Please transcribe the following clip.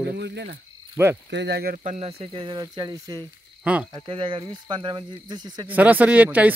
मोजले ना. बर. काही जागेवर 50 आहे, काही जागेवर 40 आहे, काही जागेवर 20-15, म्हणजे जशी setting सरासरी एक 40.